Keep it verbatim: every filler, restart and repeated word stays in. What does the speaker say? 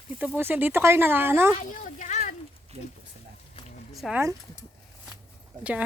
Dito po sila. Dito kayo nag ano? Tayo, dyan. Yan po sa lahat. Saan? Diyan.